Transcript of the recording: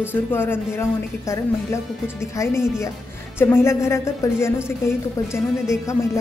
बुजुर्ग और अंधेरा होने के कारण महिला को कुछ दिखाई नहीं दिया। जब महिला घर आकर परिजनों से कही तो परिजनों ने देखा महिला।